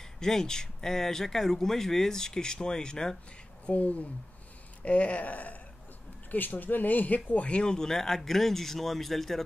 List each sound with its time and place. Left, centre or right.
0.2 s speech: centre
3.6 s speech: left
7.3 s speech: left; by 9.4 s centre